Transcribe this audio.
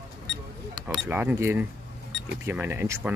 Auf Laden gehen, gebe hier meine Endspannung.